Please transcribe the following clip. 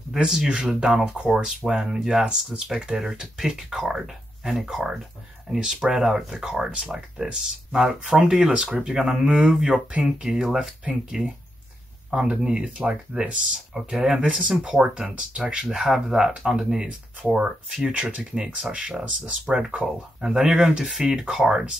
This is usually done, of course, when you ask the spectator to pick a card, any card, and you spread out the cards like this. Now, from dealer's grip, you're gonna move your pinky, your left pinky, underneath like this, okay? And this is important to actually have that underneath for future techniques such as the spread call. And then you're going to feed cards.